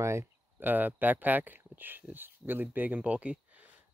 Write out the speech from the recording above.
My backpack, which is really big and bulky.